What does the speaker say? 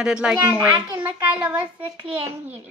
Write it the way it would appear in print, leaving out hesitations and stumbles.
Dit lyk mooi. Ja, ek en Michaela was se kleur in hierdie.